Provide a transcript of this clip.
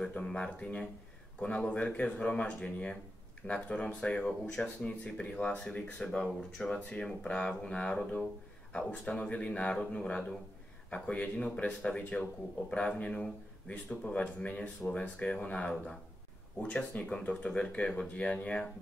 Svätom Martine konalo veľké zhromaždenie, na ktorom sa jeho účastníci prihlásili k sebaurčovaciemu právu národov a ustanovili Národnú radu ako jedinú predstaviteľku oprávnenú vystupovať v mene slovenského národa. Účastníkom tohto veľkého diania.